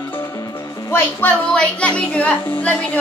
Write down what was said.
Wait, wait, wait, wait. Let me do it. Let me do